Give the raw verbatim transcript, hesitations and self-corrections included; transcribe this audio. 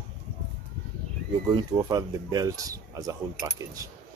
We're going to offer the belt as a whole package.